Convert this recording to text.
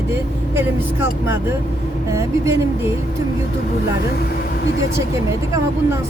Elimiz kalkmadı. Bir benim değil, tüm YouTuber'ların video çekemedik ama bundan